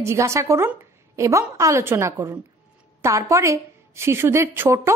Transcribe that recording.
জিজ্ঞাসা করুন এবং আলোচনা করুন। তারপরে শিশুদের ছোট।